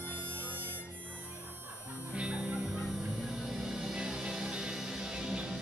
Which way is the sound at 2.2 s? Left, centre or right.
Centre.